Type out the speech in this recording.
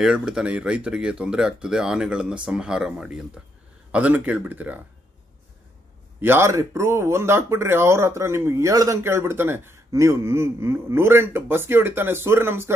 ಹೇಳ್ಬಿಡ್ತಾನೆ, ಈ ರೈತರಿಗೆ ತೊಂದರೆ ಆಗ್ತದೆ, ಆನೆಗಳನ್ನ ಸಂಹಾರ ಮಾಡಿ ಅಂತ. ಅದನ್ನು ಕೇಳ್ಬಿಡ್ತೀರಾ? ಯಾರ್ರಿ ಪ್ರೂವ್ ಒಂದ್ ಹಾಕ್ಬಿಟ್ರಿ ಅವ್ರ ಹತ್ರ ನಿಮ್ಗೆ ಹೇಳ್ದಂಗೆ ಕೇಳ್ಬಿಡ್ತಾನೆ. ನೀವು 108 ಬಸ್ಗೆ ಹೊಡಿತಾನೆ, ಸೂರ್ಯ ನಮಸ್ಕಾರ.